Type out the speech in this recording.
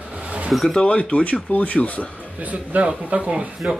Так это лайточек получился. То есть, вот, да, вот на таком легком.